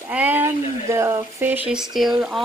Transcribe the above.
And the fish is still